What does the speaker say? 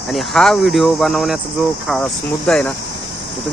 आणि हा व्हिडिओ बनवण्याचा जो खास मुद्दा आहे ना, तो तुम्ही.